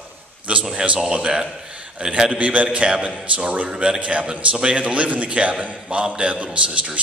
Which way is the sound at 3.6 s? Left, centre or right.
Right.